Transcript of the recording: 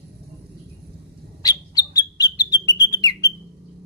(no speech)